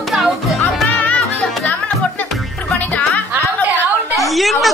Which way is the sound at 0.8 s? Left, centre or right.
Left.